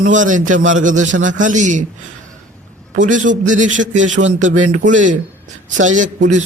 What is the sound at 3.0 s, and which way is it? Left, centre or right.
A man's voice, right.